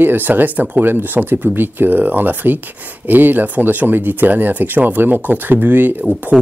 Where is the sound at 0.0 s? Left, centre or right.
Right.